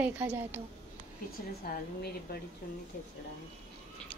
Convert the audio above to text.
देखा जाए तो। पिछले साल मेरी बड़ी चुन्नी थे चढ़ाई।